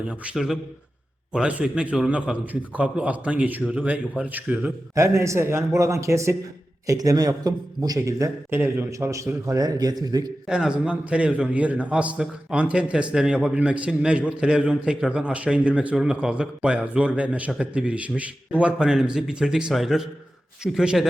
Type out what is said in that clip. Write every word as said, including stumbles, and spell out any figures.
Yapıştırdım. Orayı sökmek zorunda kaldım çünkü kablo alttan geçiyordu ve yukarı çıkıyordu. Her neyse, yani buradan kesip ekleme yaptım. Bu şekilde televizyonu çalıştırır hale getirdik. En azından televizyonu yerine astık. Anten testlerini yapabilmek için mecbur televizyonu tekrardan aşağı indirmek zorunda kaldık. Bayağı zor ve meşakkatli bir işmiş. Duvar panelimizi bitirdik sayılır. Şu köşede